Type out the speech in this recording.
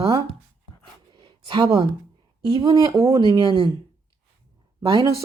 4번 2분의 5 넣으면은 마이너스.